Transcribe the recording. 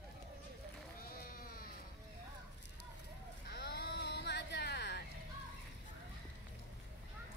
Oh my God.